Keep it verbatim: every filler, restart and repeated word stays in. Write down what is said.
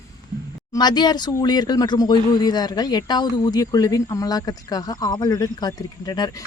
மத்திய அரசு ஊழியர்கள் மற்றும் ஓய்வூதியதாரர்கள் எட்டாவது ஊதியக் குழுவின் அமலாக்கத்திற்காக ஆவலுடன் காத்திருக்கின்றனர்.